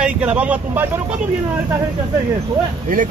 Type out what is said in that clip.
Y que la vamos a tumbar. Pero ¿cómo viene esta gente a hacer eso, eh?